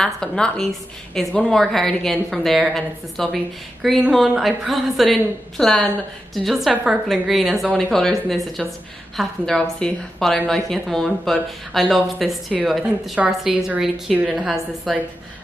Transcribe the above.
Last but not least is one more cardigan from there, and it's this lovely green one. I promise I didn't plan to just have purple and green as the only colours in this. It just happened. They're obviously what I'm liking at the moment, but I loved this too. I think the short sleeves are really cute and it has this like